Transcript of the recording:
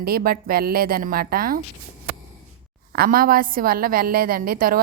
But వెళ్ళలేదనమాట. అమావాస్య వల్ల వెళ్ళలేదండి. తరువాత.